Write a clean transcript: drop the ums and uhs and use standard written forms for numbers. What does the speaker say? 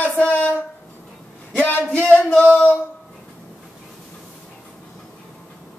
Casa, ya entiendo.